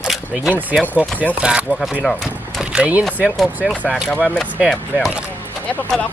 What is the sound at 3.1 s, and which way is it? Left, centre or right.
Speech, left.